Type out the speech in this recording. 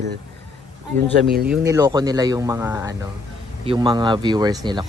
Yung Jamil, yung niloko nila yung mga ano, yung mga viewers nila.